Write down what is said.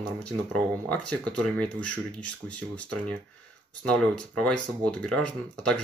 Нормативно-правовом акте, который имеет высшую юридическую силу в стране, устанавливаются права и свободы граждан, а также